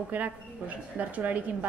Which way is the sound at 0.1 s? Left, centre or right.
Right.